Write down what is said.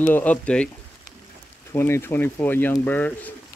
Little update, 2024 young birds.